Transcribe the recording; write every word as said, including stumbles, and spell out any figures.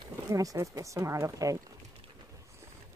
Di essere espresso male, ok.